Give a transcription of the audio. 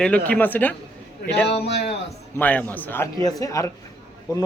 এলো কি মাছ এটা? এটা মায়া মাছ। মায়া মাছ। আর কি আছে? আর অন্য?